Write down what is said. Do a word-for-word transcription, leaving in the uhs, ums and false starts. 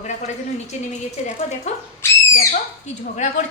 ঝগড়া করার জন্য নিচে নেমে গেছে। দেখো দেখো দেখো কি ঝগড়া করছে।